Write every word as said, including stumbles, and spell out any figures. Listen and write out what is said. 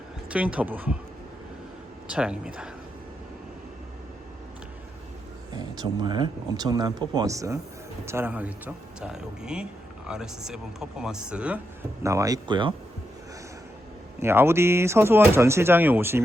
Twin turbo 차량입니다. 네, 정말 엄청난 퍼포먼스 자랑하겠죠. 자, 여기 알에스 세븐 퍼포먼스 나와 있고요. 네, 아우디 서수원 전시장에 오시면.